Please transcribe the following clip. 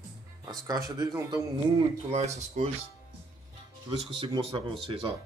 As caixas deles não estão muito lá, essas coisas. Deixa eu ver se consigo mostrar pra vocês, ó.